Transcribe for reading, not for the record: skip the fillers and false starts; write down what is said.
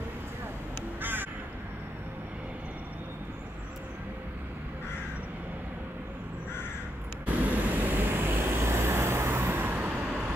(no speech)